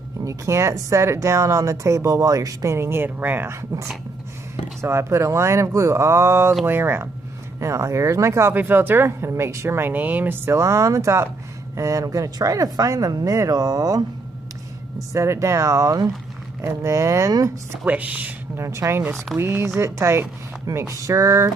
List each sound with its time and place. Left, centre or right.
0.2 s speech: right
4.8 s speech: right
15.0 s speech: right
17.8 s speech: centre
18.6 s speech: right